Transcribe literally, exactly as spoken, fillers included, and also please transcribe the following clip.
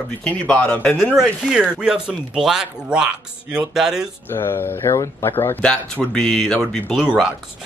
Bikini Bottom. And then right here, we have some black rocks. You know what that is? Uh, heroin? Black rock? That would be, that would be blue rocks.